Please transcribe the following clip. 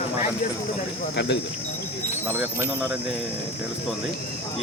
ఉన్నారని తెలుస్తుంది. 41 మంది ఉన్నారని తెలుస్తుంది.